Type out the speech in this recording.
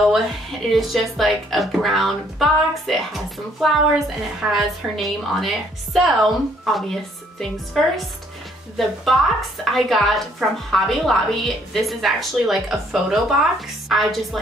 It is just like a brown box. It has some flowers and it has her name on it. So, obvious things first. The box I got from Hobby Lobby. This is actually like a photo box. I just